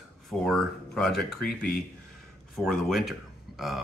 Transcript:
For Project Creepy for the winter.